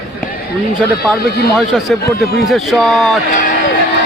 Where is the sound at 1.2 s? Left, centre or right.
Left.